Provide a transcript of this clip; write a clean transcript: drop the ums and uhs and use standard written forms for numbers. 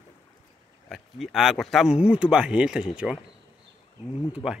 Aqui a água tá muito barrenta, gente, ó. Muito barrenta.